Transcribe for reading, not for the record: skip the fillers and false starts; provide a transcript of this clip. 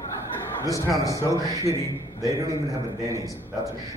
This town is so shitty, they don't even have a Denny's. That's a